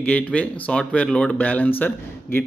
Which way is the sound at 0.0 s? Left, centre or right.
Left.